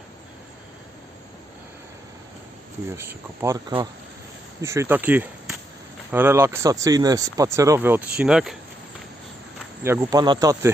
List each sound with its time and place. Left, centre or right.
2.9 s speech: centre
9.8 s speech: centre